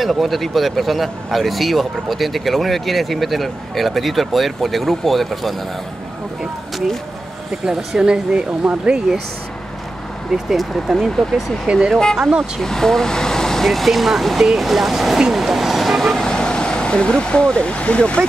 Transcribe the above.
Con este tipo de personas agresivas o prepotentes que lo único que quieren es simplemente el apetito del poder por de grupo o de personas nada más. Ok, bien. Declaraciones de Omar Reyes de este enfrentamiento que se generó anoche por el tema de las pintas. El grupo de Julio Pecho.